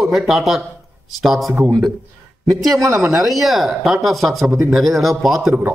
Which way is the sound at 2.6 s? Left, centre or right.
Right.